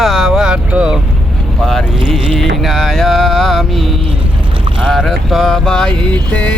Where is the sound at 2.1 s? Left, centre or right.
Centre.